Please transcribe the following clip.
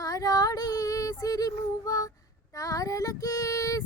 ఆరాడే సిరిమువ్వ తారలకే.